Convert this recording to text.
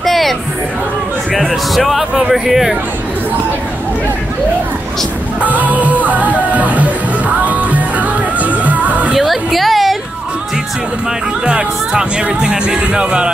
This. These guys are show off over here. You look good. D2 the Mighty Ducks taught me everything I need to know about.